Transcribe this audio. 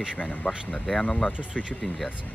Çeşmənin başında dayanırlar ki, su içib dincəlsinlər.